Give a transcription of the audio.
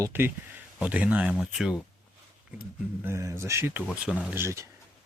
Болти, одгинаємо цю защиту, ось вона лежить.